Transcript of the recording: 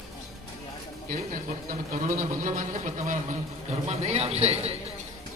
કેવું ને, તમે કરોડોના બંગલો બાંધશે પણ તમારા ઘરમાં નહીં આવશે.